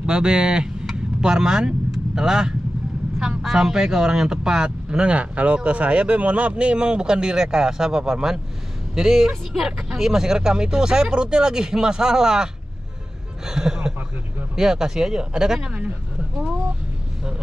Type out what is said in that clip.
Babe Parman telah sampai ke orang yang tepat, benar nggak? Kalau ke saya, Be, mohon maaf nih, emang bukan direkayasa Pak Parman. Jadi masih ngerekam. Iya, masih ngerekam. Itu saya perutnya lagi masalah. Ya kasih aja. Ada kan? Mana? Oh.